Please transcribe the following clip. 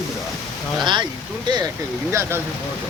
ఇటుంటే India కలిసి పోవచ్చు.